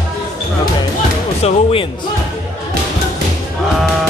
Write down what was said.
Okay. So who wins?